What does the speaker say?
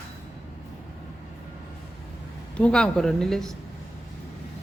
તું કામ કરો નિલેશ?